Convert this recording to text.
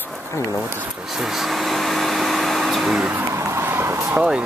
I don't even know what this place is. It's weird. It's probably.